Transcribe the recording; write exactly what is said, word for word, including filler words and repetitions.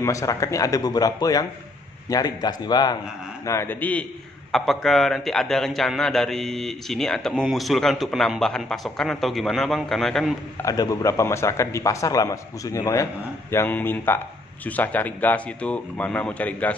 Masyarakatnya ada beberapa yang nyari gas nih Bang. Nah, jadi apakah nanti ada rencana dari sini atau mengusulkan untuk penambahan pasokan atau gimana Bang? Karena kan ada beberapa masyarakat di pasar lah Mas, khususnya Bang ya, yang minta susah cari gas gitu, kemana mau cari gas.